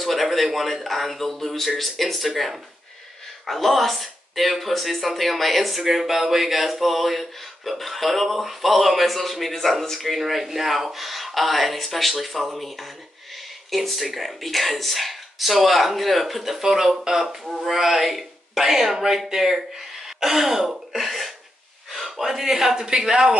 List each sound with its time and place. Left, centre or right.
0.0 s speech: centre
20.2 s throat clearing: centre
21.9 s speech: centre